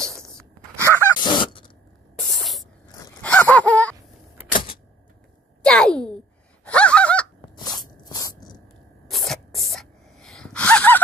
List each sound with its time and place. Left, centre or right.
0.2 s a sound: centre
0.9 s gasp: centre
2.1 s spray: centre
3.0 s gasp: centre
5.7 s a sound: centre
6.6 s gasp: centre
7.6 s a sound: centre
9.1 s spray: centre
9.8 s gasp: centre